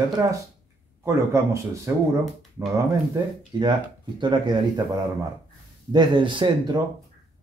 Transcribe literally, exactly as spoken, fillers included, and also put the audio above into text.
Atrás, colocamos el seguro nuevamente y la pistola queda lista para armar. Desde el centro.